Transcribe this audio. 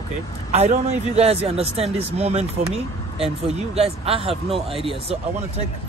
Okay. I don't know if you guys understand this moment for me and for you guys, I have no idea. So I want to take